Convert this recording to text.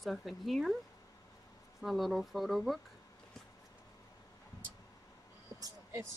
Stuff in here. My little photo book. It's